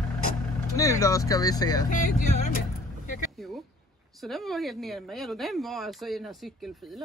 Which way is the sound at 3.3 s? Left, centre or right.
Centre.